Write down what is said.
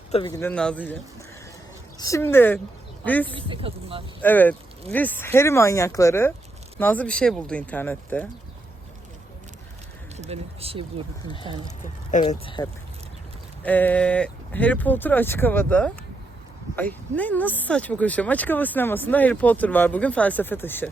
Tabii ki de Nazlı'yla. Şimdi biz Aktivite kadınlar. Evet, biz Harry manyakları. Nazlı bir şey buldu internette. Ben hep bir şey bulurum internette. Evet, hep. Harry Potter açık havada. Ay ne nasıl saçma konuşuyorum. Açık hava sinemasında Harry Potter var bugün, felsefe taşı.